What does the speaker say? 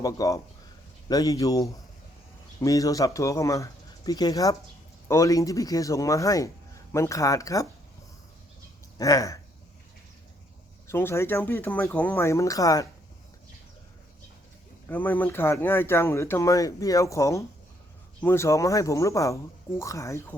ประกอบ แล้วอยู่ๆมีโทรศัพท์โทรเข้ามา พี่เคครับ O-ring ที่พี่เคส่งมาให้ มันขาดครับ สงสัยจังพี่ทำไมของใหม่มันขาด ทำไมมันขาดง่ายจัง หรือทำไมพี่เอาของ มือสองมาให้ผมหรือเปล่า กูขายของ